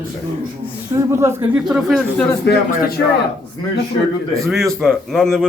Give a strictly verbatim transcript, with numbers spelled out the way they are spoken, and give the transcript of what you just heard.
Скажіть, будь ласка, Віктора Федоровича зараз не Система, вистачає яка знищує людей. Звісно, нам не.